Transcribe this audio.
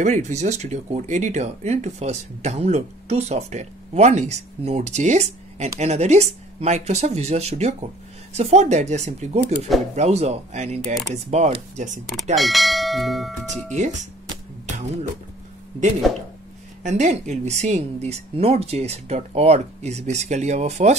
Favorite Visual Studio Code editor, you need to first download two software. One is Node.js and another is Microsoft Visual Studio Code. So for that, just simply go to your favorite browser and in the address bar, just simply type Node.js download, then enter. And then you'll be seeing this nodejs.org is basically our first